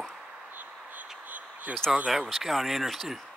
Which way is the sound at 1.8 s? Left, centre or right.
Centre.